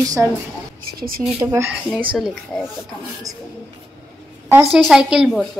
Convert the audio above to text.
सब है। इसकी सीट पर नहीं सो लिखा है, पता नहीं किसका। ऐसी साइकिल बहुत।